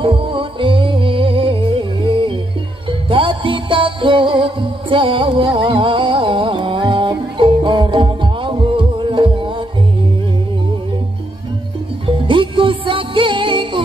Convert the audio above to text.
Dadi tanggung jawab ora ngawulane iku saking.